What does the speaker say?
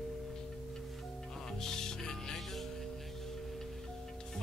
Oh shit, nigga.